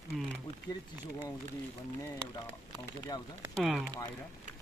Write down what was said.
फेरि चिसोको औषधि भन्ने एउटा औषधि आउँछ खुवाएर।